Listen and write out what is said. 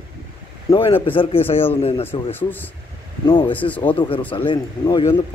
No vayan a pensar que es allá donde nació Jesús. No, ese es otro Jerusalén. No, yo ando por